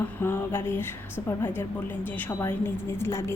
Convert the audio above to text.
গাড়ির সুপারভাইজার বললেন যে সবাই নিজ নিজ লাগেজ।